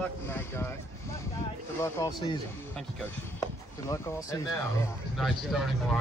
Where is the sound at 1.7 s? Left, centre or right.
Centre.